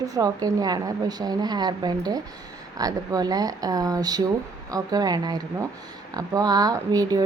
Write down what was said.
Frock തന്നെയാണ്, പക്ഷേ അതിന് ഹെയർ ബാൻഡ് അതുപോലെ ഷൂ ഒക്കെ വേണമായിരുന്നു. അപ്പോൾ ആ വീഡിയോ.